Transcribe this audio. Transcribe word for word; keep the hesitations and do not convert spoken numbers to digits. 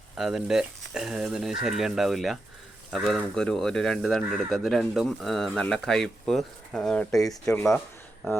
അതിന്റെ ഇതിന് ശല്യം ഉണ്ടാവില്ല. അപ്പോൾ നമുക്കൊരു ഒരു രണ്ട് തണ്ടെടുക്കാം. ഇത് രണ്ടും നല്ല കയ്പ്പ് ടേസ്റ്റുള്ള.